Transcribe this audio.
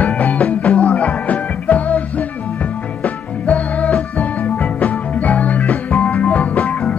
All right. Dancing, dancing, dancing.